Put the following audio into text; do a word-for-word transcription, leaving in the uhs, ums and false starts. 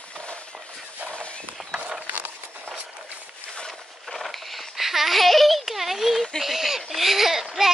Hi guys.